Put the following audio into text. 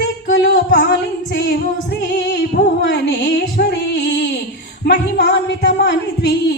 దిక్కులు పాలించేవు శ్రీ భువనేశ్వరి, మహిమాన్వితమని.